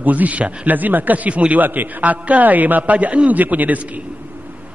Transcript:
Guzisha, lazima kashifu mwili wake, akae mapaja nje kwenye deski.